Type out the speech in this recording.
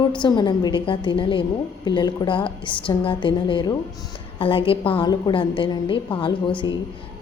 Fruits మనం విడిగా తినలేము, పిల్లలు కూడా ఇష్టంగా తినలేరు. అలాగే పాలు కూడా అంతేనండి, పాలు పోసి.